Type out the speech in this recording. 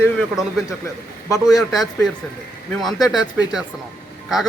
ఏమి ఇక్కడ అనిపించట్లేదు. But we are tax payers అండి. మేము అంతే ట్యాక్స్ పే చేస్తున్నాం. కాక.